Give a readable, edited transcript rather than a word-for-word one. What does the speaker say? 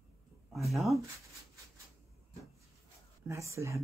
Voilà، نعسلها.